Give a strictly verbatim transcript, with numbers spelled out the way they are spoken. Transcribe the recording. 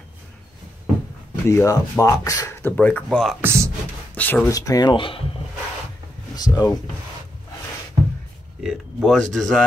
The uh, box, the breaker box, service panel. So it was designed.